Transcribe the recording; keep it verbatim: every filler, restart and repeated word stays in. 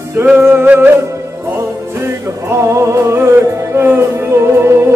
Hunting high and low.